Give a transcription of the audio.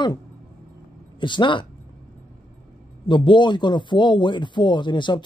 It's not. The ball is going to fall where it falls, and it's up